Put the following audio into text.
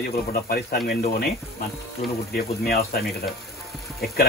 ඔයගොල්ලෝ පොඩ්ඩක් පරිස්සම් වෙන්න ඕනේ. මම ලුණු කුට්ටියකුත් මේ අවස්ථාවේ මේකට එක්.